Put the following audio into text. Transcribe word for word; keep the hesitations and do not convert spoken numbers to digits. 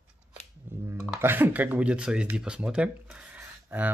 Как, как будет с O S D, посмотрим.